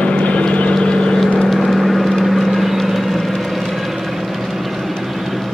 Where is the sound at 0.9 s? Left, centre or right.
Left.